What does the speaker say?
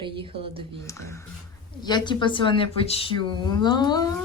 Приїхала до Віки. Я типа цього не почула.